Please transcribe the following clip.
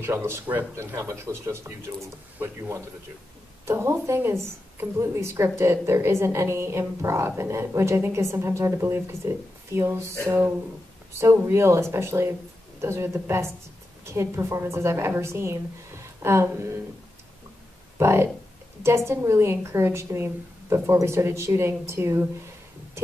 On the script and how much was just you doing what you wanted to do? The whole thing is completely scripted. There isn't any improv in it, which I think is sometimes hard to believe because it feels so, so real, especially if those are the best kid performances I've ever seen. But Destin really encouraged me before we started shooting to